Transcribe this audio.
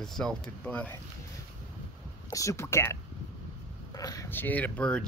Assaulted by Supercat. She ate a bird.